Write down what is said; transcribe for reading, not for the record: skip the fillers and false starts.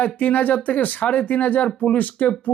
3000 থেকে 3500 পুলিশকে।